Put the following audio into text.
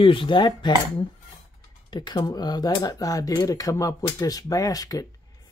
Use that pattern to come, that idea to come up with this basket.